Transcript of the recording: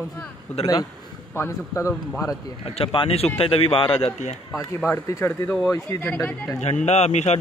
उधर का? नहीं, पानी सूखता तो बाहर आती है। अच्छा, पानी सूखता है तभी बाहर आ जाती है। बाकी बढ़ती चढ़ती तो वो इसी झंडा दिखता है। झंडा हमेशा।